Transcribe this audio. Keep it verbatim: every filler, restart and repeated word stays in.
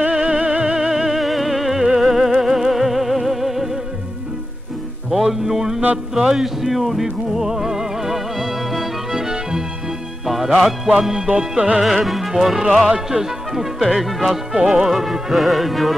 Con una traición igual, para cuando te emborraches tú tengas por qué llorar.